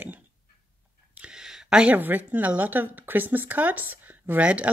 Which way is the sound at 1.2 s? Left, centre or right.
Centre.